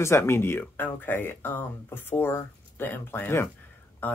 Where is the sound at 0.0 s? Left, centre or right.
Left.